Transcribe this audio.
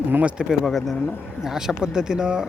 नमस्ते पेर बागायतदारांनो, अशा पद्धतीनं.